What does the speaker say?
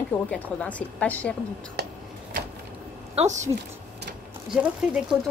5,80 €, c'est pas cher du tout. Ensuite, j'ai repris des cotons.